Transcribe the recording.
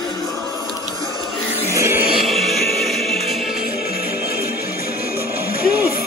This